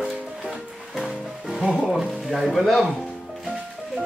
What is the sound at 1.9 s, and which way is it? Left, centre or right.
Speech, centre.